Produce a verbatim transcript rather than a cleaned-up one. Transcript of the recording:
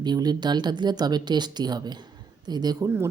বিউলির ডালটা দিলে তবে টেস্টি হবে। এই দেখুন।